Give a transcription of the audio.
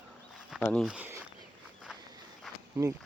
आणि मी.